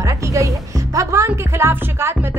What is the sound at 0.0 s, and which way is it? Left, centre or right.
A woman's voice, right.